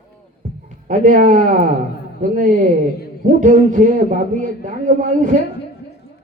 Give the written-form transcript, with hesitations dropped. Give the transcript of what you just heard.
અલ્યા, તને શું થયું છે? ભાભીએ ડાંગ મારી છે?